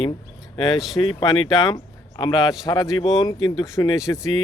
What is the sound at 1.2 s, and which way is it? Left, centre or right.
Speech, centre.